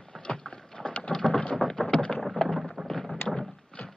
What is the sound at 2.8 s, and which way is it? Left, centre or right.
Thunder, centre.